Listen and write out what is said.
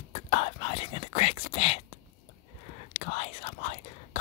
I'm hiding in Greg's bed. Guys, I'm hiding.